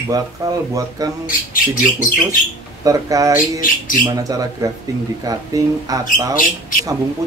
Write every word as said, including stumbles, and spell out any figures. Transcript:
Bakal buatkan video khusus terkait gimana cara grafting di cutting atau sambung pucuk.